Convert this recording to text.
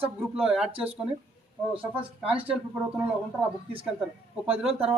గ్రూప్లో యాడ్ చేసుకొని, suppose constable prepare అవుతున్న వాళ్ళు ఉంటారు, ఆ బుక్ తీసుకెళ్తారు. ఓ 10 రోజుల తర్వాత.